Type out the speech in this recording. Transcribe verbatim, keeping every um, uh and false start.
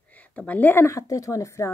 طبعا ليه أنا حطيت هون فرانك؟